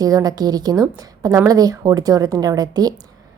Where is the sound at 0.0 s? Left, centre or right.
Centre.